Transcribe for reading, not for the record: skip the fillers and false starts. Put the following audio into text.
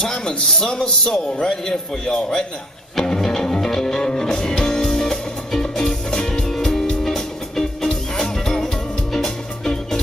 Time and Summer Soul right here for y'all right now.